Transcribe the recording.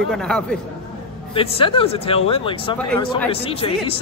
You're gonna have it. It said that was a tailwind. Like somebody, I was talking to CJ, he